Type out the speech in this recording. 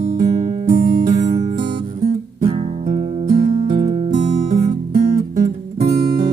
(no speech)